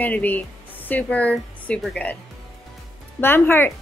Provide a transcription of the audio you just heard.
Going to be super, super good. Lamb heart